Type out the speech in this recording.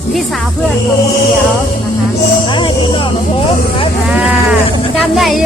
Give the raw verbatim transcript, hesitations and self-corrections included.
พี่สาวเพื่อนของคุณเขียวนะคะ ให้พี่น้องนะผม อ่าจำได้.